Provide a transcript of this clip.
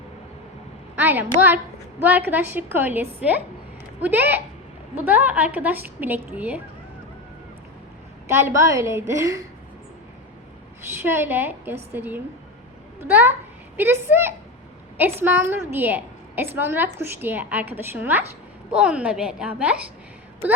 Aynen bu arkadaşlık kolyesi. Bu da arkadaşlık bilekliği. Galiba öyleydi. Şöyle göstereyim. Bu da birisi Esma Nur diye, Esma Nur Akkuş diye arkadaşım var. Bu onunla beraber. Bu da